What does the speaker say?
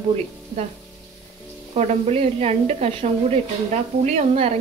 പുളി ഇതാ കൊടംപുളി ഒരു 2 കഷ്ണം കൂടി ഇട്ടിട്ടുണ്ട്. ആ പുളി ഒന്ന് ഇറങ്ങി.